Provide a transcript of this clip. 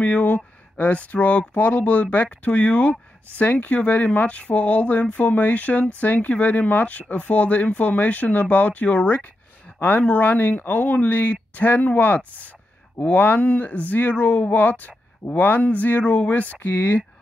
Stroke Portable, back to you. Thank you very much for all the information. Thank you very much for the information about your rig. I'm running only 10 watts, 10 watt, 10 whiskey.